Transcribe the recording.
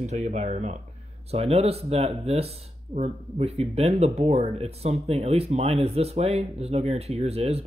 Until you buy a remote. So I noticed that this, if you bend the board, it's something, at least mine is this way. There's no guarantee yours is.